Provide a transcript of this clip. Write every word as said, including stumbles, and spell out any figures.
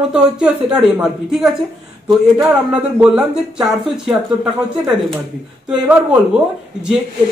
মতো হচ্ছে সেটার এমআরপি, ঠিক আছে। তো এটার আপনাদের বললাম যে চারশো ছিয়াত্তর টাকা হচ্ছে এটার এমআরপি। তো এবার বলবো যে।